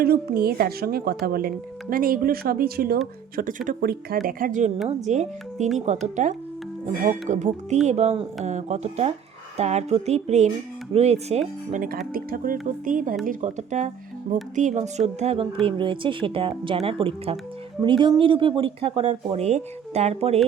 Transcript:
রূপ নিয়ে তার সঙ্গে কথা বলেন। মানে এগুলো সবই ছিল ছোট ছোট পরীক্ষা দেখার জন্য যে তিনি কতটা ভক্তি এবং কতটা তার প্রতি প্রেম রয়েছে, মানে কার্তিক ঠাকুরের প্রতি ভাল্লির কতটা ভক্তি এবং শ্রদ্ধা এবং প্রেম রয়েছে সেটা জানার পরীক্ষা। মৃদঙ্গী রূপে পরীক্ষা করার পরে তারপরে।